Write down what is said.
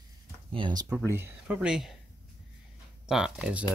Yeah, it's probably that is